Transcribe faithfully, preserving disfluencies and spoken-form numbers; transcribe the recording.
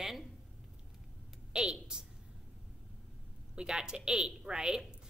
Eight. We got to eight, right?